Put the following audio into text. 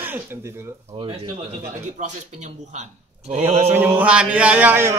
Nanti dulu. Oh, gitu. Coba. Lagi proses penyembuhan. Oh. Iya, penyembuhan. Iya.